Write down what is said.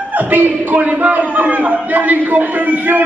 Piccoli martiri dell'incomprensione.